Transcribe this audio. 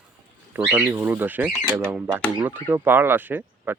Totally হলুদ আসে এবং বাকিগুলো থেকেও পার্ল আসে, বাট।